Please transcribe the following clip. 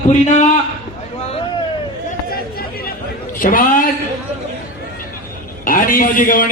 पुरीना. शबास. आणि गव्हाणे.